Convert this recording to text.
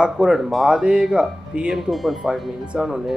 ފާހަގަކުރަން މާލޭގަ PM 2.5 މި އިންސާނުން.